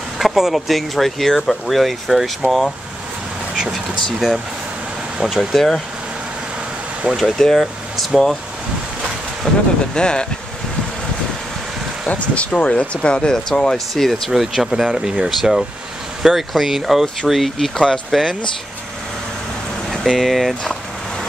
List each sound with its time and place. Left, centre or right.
0.2 s speech: centre
3.7 s speech: centre
7.2 s speech: centre
9.5 s speech: centre
12.1 s speech: left; by 17.9 s centre
19.9 s speech: centre